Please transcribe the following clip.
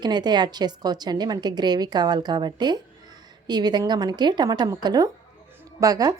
Chicken అయితే add చేసుకోవచ్చండి, మనకి గ్రేవీ కావాలి కాబట్టి. ఈ విధంగా మనకి టమాటా ముక్కలు బాగా